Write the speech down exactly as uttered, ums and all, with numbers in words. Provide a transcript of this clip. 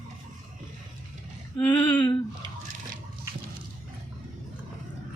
Mm.